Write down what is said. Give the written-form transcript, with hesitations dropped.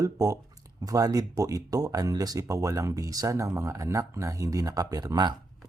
Po, valid po ito unless ipawalang bisa ng mga anak na hindi nakapirma.